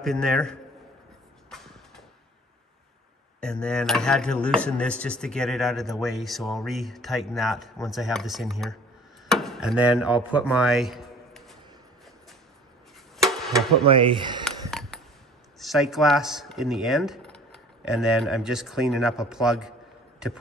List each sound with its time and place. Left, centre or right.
0.0 s speech: centre
1.5 s vehicle: centre
3.3 s speech: centre
13.8 s speech: centre
14.4 s a sound: centre
15.6 s speech: centre